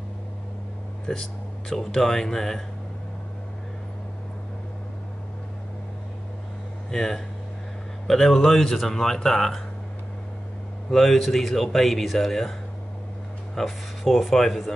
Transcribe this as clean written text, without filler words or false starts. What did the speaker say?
That's sort of dying there. Yeah. But there were loads of them like that. Loads of these little babies earlier. About 4 or 5 of them.